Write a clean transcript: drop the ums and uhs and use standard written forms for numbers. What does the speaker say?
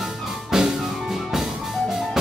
(no speech)